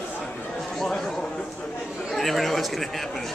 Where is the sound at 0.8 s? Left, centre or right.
Centre.